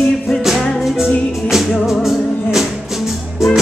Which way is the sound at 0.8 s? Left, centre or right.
Centre.